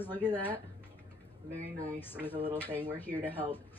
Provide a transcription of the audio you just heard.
Look at that. Very nice with a little thing. We're here to help.